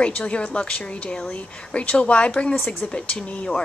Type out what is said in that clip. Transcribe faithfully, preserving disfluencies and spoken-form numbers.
Rachel here with Luxury Daily. Rachel, why bring this exhibit to New York?